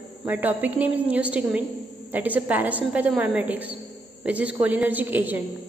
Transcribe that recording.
My topic name is neostigmine, that is a parasympathomimetics, which is cholinergic agent.